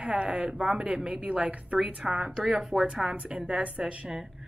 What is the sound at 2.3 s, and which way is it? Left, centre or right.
Speech, centre.